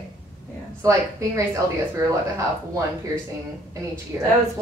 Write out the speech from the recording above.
Yeah. So like being raised LDS, we were allowed to have one piercing in each ear. That was